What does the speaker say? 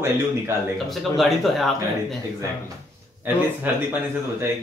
Value निकाल लेगा। कम से कम गाड़ी तो है हाथ में। Exactly, at least सर्दी पानी से तो बचाएगी।